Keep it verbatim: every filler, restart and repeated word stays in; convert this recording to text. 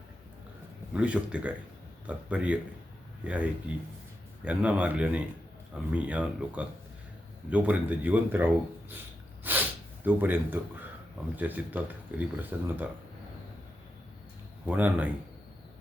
मिळू शकते काय? तात्पर्य हे आहे की यांना मारल्याने आम्ही या लोकात जोपर्यंत जिवंत राहू तोपर्यंत आमच्या चित्तात कधी प्रसन्नता होणार नाही.